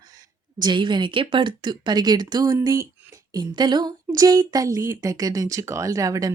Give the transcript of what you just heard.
జై వెనకే పరిగెడుతూ ఉంది. ఇంతలో జై తల్లి దగ్గర నుంచి కాల్ రావడం.